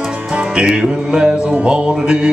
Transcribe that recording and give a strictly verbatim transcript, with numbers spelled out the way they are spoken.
Doing as I wanna do.